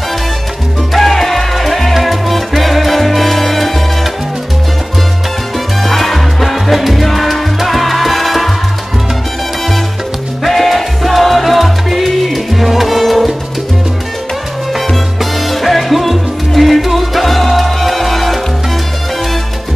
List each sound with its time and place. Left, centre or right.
0.9 s music: centre
2.0 s salsa music: centre
5.8 s salsa music: centre
10.4 s salsa music: centre
14.9 s music: centre